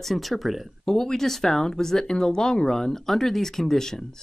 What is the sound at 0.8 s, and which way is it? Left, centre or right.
Speech, centre.